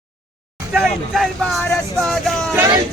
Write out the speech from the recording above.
Jai Jai Bharat Mata.